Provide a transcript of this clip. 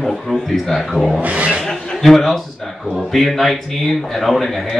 Animal cruelty's not cool. You know what else is not cool? Being 19 and owning a